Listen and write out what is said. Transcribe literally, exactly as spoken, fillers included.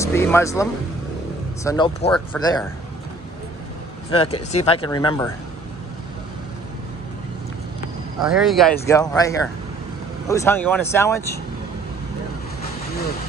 Be Muslim, so no pork for there. See if I can remember. Oh, here you guys go, right here. Who's hungry? You want a sandwich? Yeah.